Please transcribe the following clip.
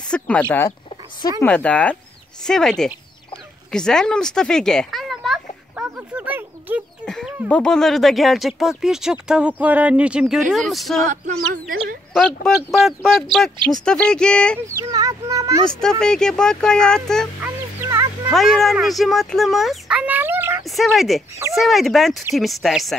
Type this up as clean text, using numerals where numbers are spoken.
Sıkmadan, sıkmadan. Sev hadi. Güzel mi Mustafa Ege? Anne bak, babası da gitti değil mi? Babaları da gelecek. Bak birçok tavuk var anneciğim, görüyor musun? Atlamaz değil mi? Bak bak bak bak bak. Mustafa Ege. Üstüme atlamaz. Mustafa Ege bak hayatım. Anne üstüme atlamaz. Hayır anneciğim atlamaz. Anne alayım mı? Sev hadi. Sev hadi, ben tutayım istersen.